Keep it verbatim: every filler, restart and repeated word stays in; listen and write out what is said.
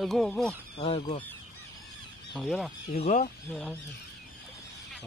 Go, go. Uh, go. Oh, yalah. You go? Yeah.